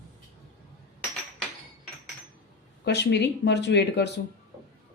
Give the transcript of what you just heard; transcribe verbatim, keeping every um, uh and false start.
કશ્મીરી મરચું એડ કરશું.